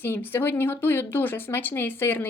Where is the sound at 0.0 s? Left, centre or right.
Left.